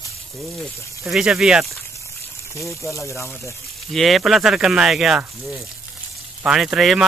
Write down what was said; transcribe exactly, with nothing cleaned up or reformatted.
ठीक। तभी तबीयत ठीक है, अल्लाह की रहमत है। ये प्लास्टर करना है क्या? ये। पानी त्रे।